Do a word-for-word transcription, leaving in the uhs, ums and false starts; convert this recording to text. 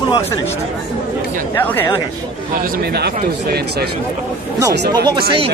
It's finished. Yeah. Yeah, okay, okay. That doesn't mean that afterwards they didn't say something. No, but what we're saying.